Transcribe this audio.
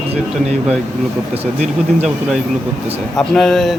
যেটা নিয়ে ওরা এগুলো করতেছে, দীর্ঘদিন যাবত ওরা এগুলো করতেছে। আপনার।